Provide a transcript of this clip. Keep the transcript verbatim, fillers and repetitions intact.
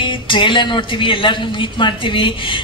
Trailer ನೋಡ್ತೀವಿ, ಎಲ್ಲರನ್ನೂ meet ಮಾಡ್ತೀವಿ.